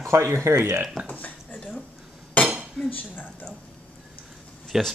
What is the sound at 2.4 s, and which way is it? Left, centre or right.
Cutlery, left.